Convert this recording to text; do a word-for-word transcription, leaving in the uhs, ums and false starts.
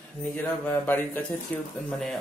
নিজেরা বাড়ির কাছে কেউ মানে।